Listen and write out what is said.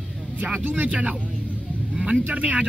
जादू में चलाओ, मंत्र में आ।